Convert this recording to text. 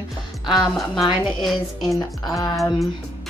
Mine is in